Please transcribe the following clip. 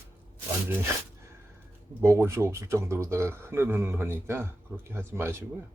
완전히 먹을 수 없을 정도로다가 흐늘흐늘 하니까 그렇게 하지 마시고요.